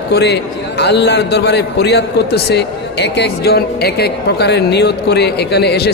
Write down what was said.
করে আল্লাহর দরবারে ফরিয়াদ করতেছে। এক একজন এক এক প্রকারের নিয়ত করে এখানে এসে।